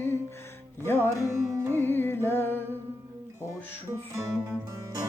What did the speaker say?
Yarın ile hoş musun?